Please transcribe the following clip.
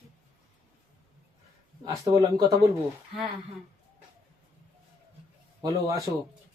আসতে বলো, আমি কথা বলবো। হ্যাঁ হ্যাঁ। বলো আসো।